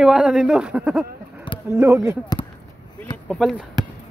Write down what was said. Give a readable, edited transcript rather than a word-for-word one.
Iwanan ni Nur. Ang luwag. Papal.